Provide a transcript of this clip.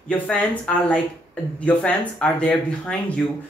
Your fans are there behind you.